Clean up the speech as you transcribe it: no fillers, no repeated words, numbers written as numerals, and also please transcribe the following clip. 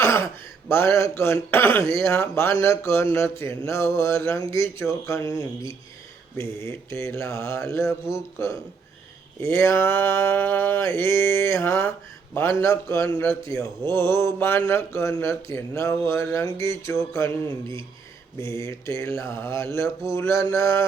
બાનક, એ હા, બાનક નૃત્ય નવરંગી ચોખંડી, બેઠે લાલ ફૂક. એ હા, એ હા, બાનક નૃત્ય હો, બાનક નૃત્ય નવરંગી ચોખંડી, બેઠે લાલ ફૂલન.